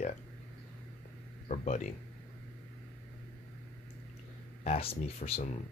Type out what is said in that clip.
Yet, or buddy, asked me for some